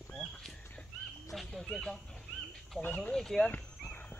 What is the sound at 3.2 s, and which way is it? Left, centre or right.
Speech, centre.